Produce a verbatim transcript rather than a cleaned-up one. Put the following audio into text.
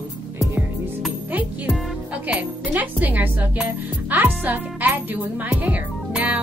Right here. It needs to be. Thank you. Okay, the next thing I suck at, I suck at doing my hair. Now,